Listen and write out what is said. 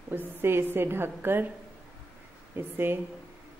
उससे इसे ढककर इसे।